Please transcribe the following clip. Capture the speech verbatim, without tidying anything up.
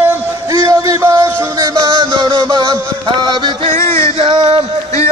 Yavibasune Manorama Avitijam.